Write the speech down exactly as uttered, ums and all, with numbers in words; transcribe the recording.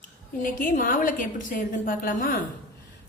இன்றைக்கி மாவிளக்கு எப்படி செய்கிறதுன்னு பார்க்கலாமா?